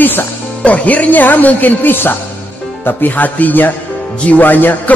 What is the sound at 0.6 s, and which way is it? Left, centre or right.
Speech, left.